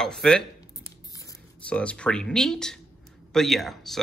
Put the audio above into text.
Outfit. So that's pretty neat. But yeah, so.